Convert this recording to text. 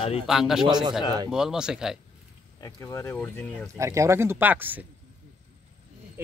পাঙ্গাস মাছে খায়, বোয়াল মাছে খায়, একেবারে অরিজিনাল। আর কেওড়া কিন্তু পাকছে।